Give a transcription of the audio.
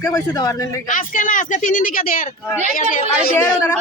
আজকে না, আজকে 3 দিন থেকে দের।